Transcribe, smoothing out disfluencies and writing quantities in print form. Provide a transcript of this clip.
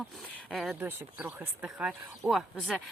Дощик трохи стихає. О, вже.